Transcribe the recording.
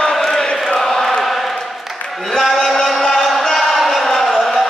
La la la la la la la.